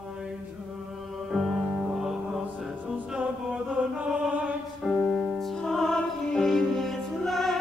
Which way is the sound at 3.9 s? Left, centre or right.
Right.